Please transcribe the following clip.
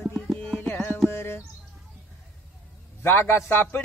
गेल्यावर जागा सापडे.